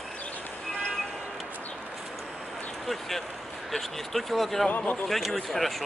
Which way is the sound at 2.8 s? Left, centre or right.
Centre.